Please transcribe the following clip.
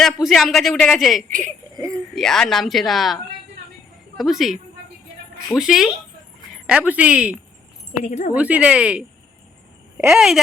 পুষি আম গাছে উঠে গেছে, আর নামছে না। পুষি, পুষি, হ্যাঁ পুষি, পুষি রে, এই।